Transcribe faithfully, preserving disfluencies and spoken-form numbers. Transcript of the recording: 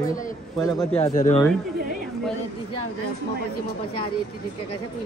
पहिला कति आएको थियो अरे मम्मी? पहिला यति थियो, अब म पछि म पछि आएर यति देखेका छ।